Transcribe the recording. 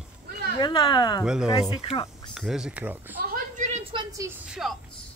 Willow. Willow. Crazy Crocs. Crazy Crocs. 120 shots.